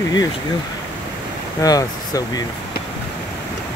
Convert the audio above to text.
Years ago. Oh, this is so beautiful.